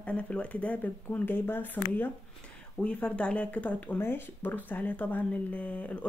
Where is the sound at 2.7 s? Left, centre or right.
Left.